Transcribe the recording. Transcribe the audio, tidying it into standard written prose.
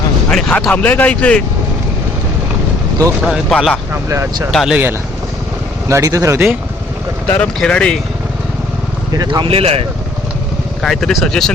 आणि हा थांबलाय का इथे? तो काय पाला. थांबलाय, अच्छा. टालं गेला, गाडीतच राहते. दत्ताराम खेराडे इथे थांबलेला आहे. काहीतरी सजेशन.